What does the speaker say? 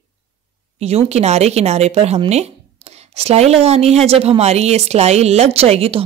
यूं किनारे किनारे पर हमने सिलाई लगानी है। जब हमारी ये सिलाई लग जाएगी तो।